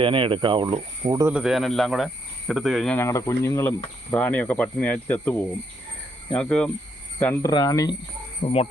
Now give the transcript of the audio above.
തേനെ എടുക്കാവുള്ളൂ. കൂടുതൽ തേനെല്ലാം കൂടെ എടുത്തു കഴിഞ്ഞാൽ ഞങ്ങളുടെ കുഞ്ഞുങ്ങളും റാണിയൊക്കെ പട്ടിണിയായിട്ട് ചത്തുപോകും. ഞങ്ങൾക്ക് 2 റാണി മുട്ട.